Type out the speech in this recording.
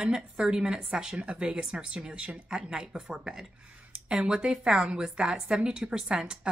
30-minute session of vagus nerve stimulation at night before bed. And what they found was that 72%